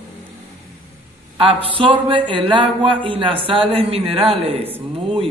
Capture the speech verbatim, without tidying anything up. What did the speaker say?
Absorbe el agua y las sales minerales. Muy